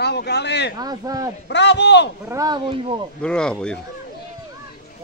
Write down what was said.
Bravo, Gale! Nazad! Bravo! Bravo, Ivo! Bravo, Ivo.